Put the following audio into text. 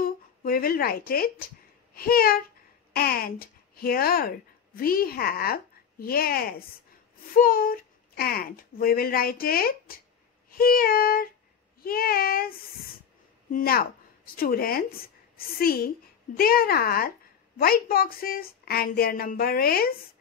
We will write it here. And here we have, yes, 4, and we will write it here. Yes. Now students, see, there are white boxes and their number is